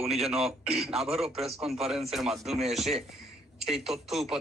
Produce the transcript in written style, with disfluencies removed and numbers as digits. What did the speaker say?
উনি যেন আবারও প্রেস কনফারেন্সের মাধ্যমে এসে সেই তথ্য।